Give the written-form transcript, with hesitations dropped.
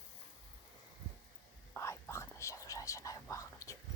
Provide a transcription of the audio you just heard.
Ай, пахне, зараз вже починаю пахнути.